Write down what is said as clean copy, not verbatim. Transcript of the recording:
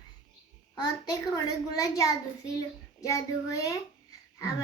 ওর থেকে অনেকগুলো জাদু ছিল, জাদু হয়ে আবার।